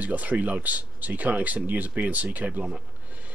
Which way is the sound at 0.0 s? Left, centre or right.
Right.